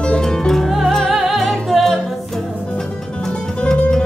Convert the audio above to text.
Quem perde a razão.